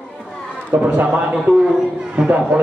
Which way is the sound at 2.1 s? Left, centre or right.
Right.